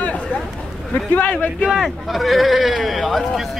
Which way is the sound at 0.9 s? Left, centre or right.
Left.